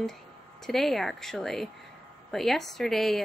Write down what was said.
Today actually, but yesterday.